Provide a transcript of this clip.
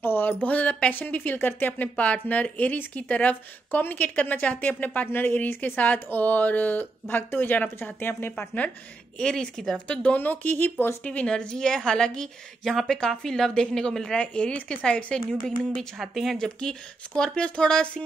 और बहुत ज़्यादा पैशन भी फील करते हैं अपने पार्टनर एरीज की तरफ, कम्युनिकेट करना चाहते हैं अपने पार्टनर एरीज के साथ और भागते हुए जाना चाहते हैं अपने पार्टनर एरीज की तरफ। तो दोनों की ही पॉजिटिव एनर्जी है। हालांकि यहाँ पे काफ़ी लव देखने को मिल रहा है एरीज के साइड से, न्यू बिगनिंग भी चाहते हैं, जबकि स्कॉर्पियोस थोड़ा